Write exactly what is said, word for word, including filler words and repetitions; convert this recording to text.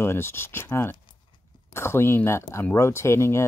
Is just trying to clean that. I'm rotating it.